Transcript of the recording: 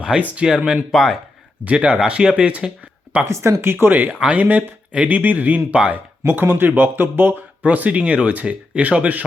Vice chairman পায়, যেটা Russia পেয়েছে? পাকিস্তান কি করে আইএমএফ, এডিবির ঋণ পায়? মুখ্যমন্ত্রীর বক্তব্য প্রসিডিংয়ে রয়েছে। এসবের।